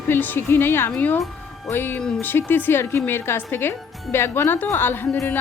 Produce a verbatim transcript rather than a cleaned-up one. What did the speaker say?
Feel শিখি নাই, আমিও ওই শিখতেছি আর কি মেয়ের কাছ থেকে। ব্যাগ বানাতো আলহামদুলিল্লাহ।